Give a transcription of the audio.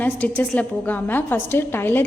ஸ்டிச்சஸில் போகாமல் first tailoring.